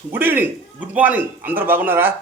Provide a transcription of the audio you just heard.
Good evening, good morning. అందరూ బాగున్నారా?